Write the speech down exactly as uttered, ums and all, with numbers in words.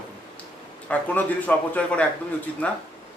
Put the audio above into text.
আর কোনো জিনিস অপচয় করা একদমই উচিত না।